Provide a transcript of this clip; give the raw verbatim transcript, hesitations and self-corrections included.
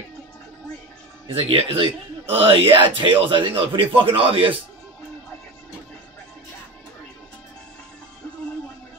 He's like, yeah, he's like, uh, yeah, Tails, I think that was pretty fucking obvious.